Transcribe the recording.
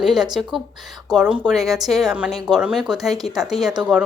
ভালোই লাগছে। খুব গরম পড়ে গেছে, মানে গরমের কোথায় কি, তাতেই এত গরম।